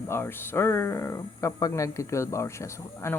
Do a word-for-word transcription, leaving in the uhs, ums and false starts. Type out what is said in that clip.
Hours or kapag nagti twelve hours siya. So, anong